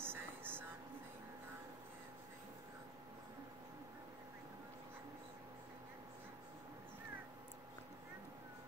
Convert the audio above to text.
Say something, I'm giving up.